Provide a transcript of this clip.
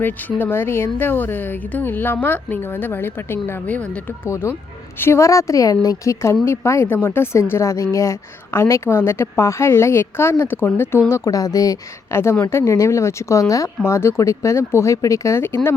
Veg இந்த மாதிரி எந்த ஒரு இதுவும் இல்லாமல் நீங்கள் வந்து வழிபட்டிங்கனாவே வந்துட்டு போதும். சிவராத்திரி அன்னைக்கு கண்டிப்பாக இதை மட்டும் செஞ்சிடாதீங்க. அன்னைக்கு வந்துட்டு பகலில் எக்காரணத்தை கொண்டு தூங்கக்கூடாது. அதை மட்டும் நினைவில் வச்சுக்கோங்க. மது குடிப்பது, புகைப்பிடிக்கிறது இந்த.